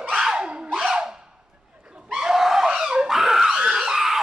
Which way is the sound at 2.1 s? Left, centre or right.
Centre.